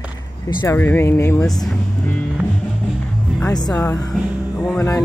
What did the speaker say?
Who shall remain nameless. I saw a woman I